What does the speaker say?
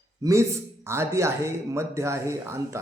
मीच आदी आहे, मध्य आहे, अंत.